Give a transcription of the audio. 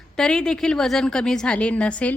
तरी देखील वजन कमी झाले नसेल.